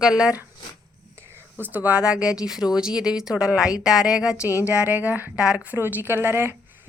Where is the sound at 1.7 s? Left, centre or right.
Right.